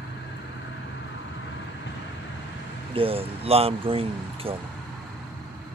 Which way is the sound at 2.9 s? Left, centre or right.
Right.